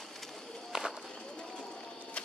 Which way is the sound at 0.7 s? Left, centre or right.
Centre.